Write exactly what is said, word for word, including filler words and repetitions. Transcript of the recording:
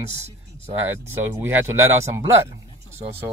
So I had, so we had to let out some blood. So so.